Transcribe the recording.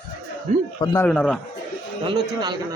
14.5. వచ్చి 4.5.